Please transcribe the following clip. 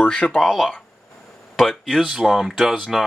Worship Allah. But Islam does not.